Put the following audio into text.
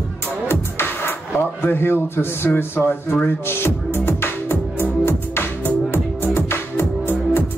Up the hill to Suicide Bridge.